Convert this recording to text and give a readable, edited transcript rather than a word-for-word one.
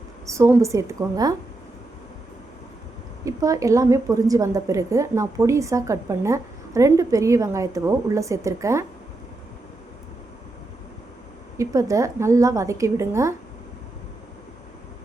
சோம்பு சேர்த்துக்கோங்க. இப்போ எல்லாமே பொரிஞ்சு வந்த பிறகு நான் பொடிசாக கட் பண்ண 2 பெரிய வெங்காயத்தவோ உள்ளே சேர்த்துருக்கேன். இப்போ இதை நல்லா வதக்கி விடுங்க.